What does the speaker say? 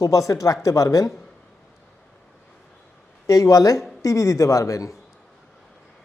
Sofa set রাখতে পারবেন। এই ওয়ালে টিভি দিতে পারবেন।